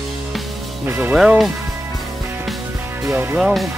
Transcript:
There's a well, the old well.